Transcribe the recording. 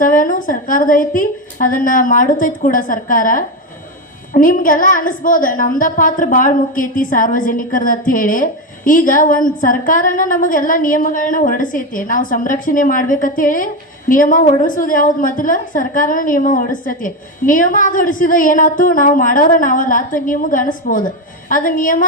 ಕರ್ತವ್ಯನೂ ಸರ್ಕಾರದ ಐತಿ, ಅದನ್ನ ಮಾಡುತ್ತೈತಿ ಕೂಡ ಸರ್ಕಾರ. ನಿಮ್ಗೆಲ್ಲ ಅನಿಸ್ಬೋದು ನಮ್ದ ಪಾತ್ರ ಭಾಳ ಮುಖ್ಯ ಐತಿ ಸಾರ್ವಜನಿಕರದ ಅಂತ ಹೇಳಿ. ಈಗ ಒಂದ್ ಸರ್ಕಾರನ ನಮಗೆಲ್ಲ ನಿಯಮಗಳನ್ನ ಹೊರಡಿಸೈತಿ, ನಾವು ಸಂರಕ್ಷಣೆ ಮಾಡ್ಬೇಕಂತ ಹೇಳಿ. ನಿಯಮ ಹೊರಡಿಸೋದು ಯಾವ್ದು? ಮೊದಲ ಸರ್ಕಾರನ ನಿಯಮ ಹೊರಡಿಸ್ತೈತಿ. ನಿಯಮ ಅದು ಹೊರಡಿಸಿದ ಏನಾಯ್ತು? ನಾವು ಮಾಡೋರ ನಾವಲ್ಲ ಅಂತ ನಿಮ್ಗೆ ಅನಿಸ್ಬೋದು. ಅದು ನಿಯಮ.